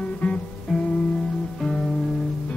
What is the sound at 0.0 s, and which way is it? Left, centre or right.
Music, left.